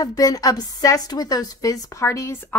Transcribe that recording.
I've been obsessed with those fizz parties.